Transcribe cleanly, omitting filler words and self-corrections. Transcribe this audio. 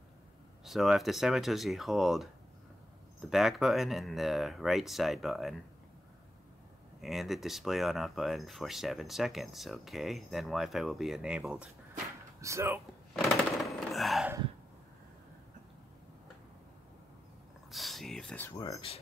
So I have to simultaneously hold the back button and the right side button and the display on off button for 7 seconds. Okay, then Wi-Fi will be enabled. So let's see if this works.